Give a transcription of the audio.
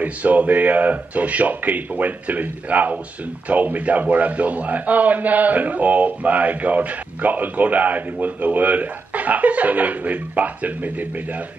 So the shopkeeper went to his house and told me dad what I'd done, like. Oh no. And oh my God, got a good hiding, wasn't the word. Absolutely battered me, did me dad.